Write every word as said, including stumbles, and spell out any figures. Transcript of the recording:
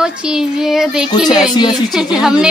वो चीजें देखी नहीं कुछ ऐसी ऐसी चीजें हमने।